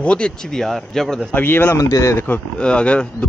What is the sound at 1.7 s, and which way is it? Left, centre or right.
Speech, left.